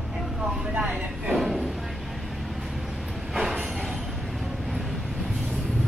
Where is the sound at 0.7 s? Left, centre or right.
Right.